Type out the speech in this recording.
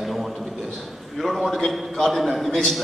I don't want to be there. You don't want to get caught in an image.